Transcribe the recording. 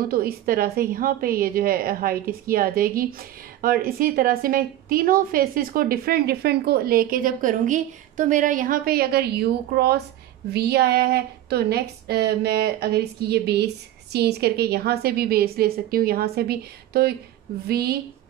तो इस तरह से यहाँ पे ये जो है हाइट इसकी आ जाएगी। और इसी तरह से मैं तीनों फेसेस को डिफरेंट डिफरेंट को लेके जब करूँगी तो मेरा यहाँ पे अगर you cross we आया है तो नेक्स्ट मैं अगर इसकी ये बेस चेंज करके यहाँ से भी बेस ले सकती हूँ, यहाँ से भी, तो वी।